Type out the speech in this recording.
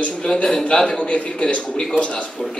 Simplemente de entrada tengo que decir que descubrí cosas, porque